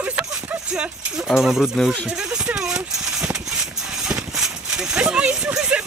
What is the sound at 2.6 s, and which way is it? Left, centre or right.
Horse, centre.